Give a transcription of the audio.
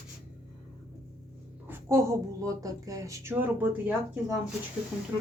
В кого було таке, що робити, як ті лампочки контролювати?